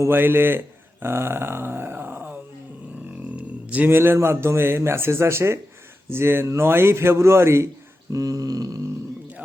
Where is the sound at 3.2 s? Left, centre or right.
Centre.